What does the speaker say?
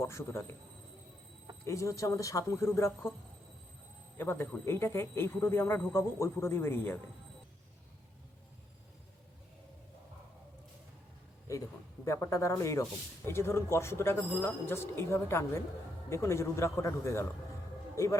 সুতোটাকে। এই যে হচ্ছে আমাদের সাতমুখী রুদ্রাক্ষ। এবার দেখুন এইটাকে এই ফুটো দিয়ে আমরা ঢোকাবো, ওই ফুটো দিয়ে বেরিয়ে যাবে। এই দেখুন ব্যাপারটা দাঁড়ালো এইরকম। এই যে ধরুন কট সুতোটাকে ধরলাম, জাস্ট এইভাবে টানবেন, দেখুন এই যে রুদ্রাক্ষটা ঢুকে গেল। এইবার।